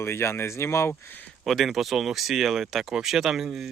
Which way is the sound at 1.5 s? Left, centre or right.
Centre.